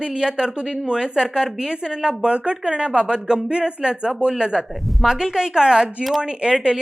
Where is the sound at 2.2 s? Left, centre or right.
Right.